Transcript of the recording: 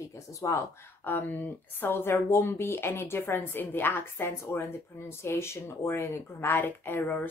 Speakers as well. So there won't be any difference in the accents or in the pronunciation or in the grammatic errors.